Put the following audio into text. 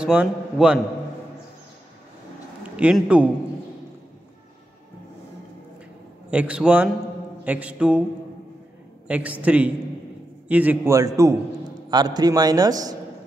1 1 into x1 x2 x3 is equal to R3 minus.